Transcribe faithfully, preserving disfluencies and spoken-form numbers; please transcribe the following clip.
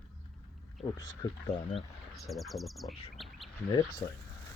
otuz kırk tane salatalık var şu an. Yine hepsi aynı.